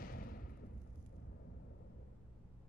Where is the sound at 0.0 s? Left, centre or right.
Left.